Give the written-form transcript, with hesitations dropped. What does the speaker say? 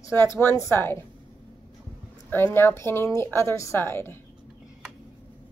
So that's one side. I'm now pinning the other side.